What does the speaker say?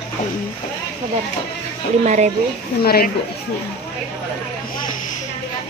Sabar. 5.000. 5.000.